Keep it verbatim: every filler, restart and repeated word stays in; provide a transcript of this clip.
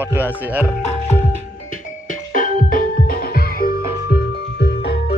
Kode H C R.